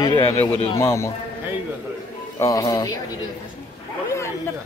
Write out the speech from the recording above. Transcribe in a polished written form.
He down there with his mama. Uh-huh.